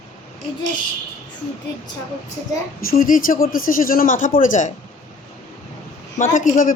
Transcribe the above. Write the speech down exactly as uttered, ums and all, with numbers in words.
এই যে শুতে ইচ্ছা করছে যে। শুইতে ইচ্ছা করতেছে, সেজন্য মাথা পড়ে যায়। মাথা কিভাবে?